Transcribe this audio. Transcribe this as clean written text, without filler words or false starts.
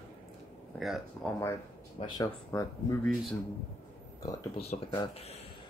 I got all my shelf, my movies and collectibles, stuff like that.